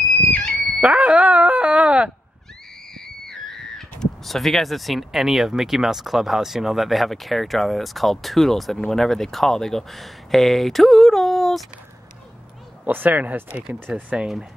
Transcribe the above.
So if you guys have seen any of Mickey Mouse Clubhouse, you know that they have a character on there that's called Toodles, and whenever they call, they go, "Hey, Toodles!" Well, Saren has taken to saying,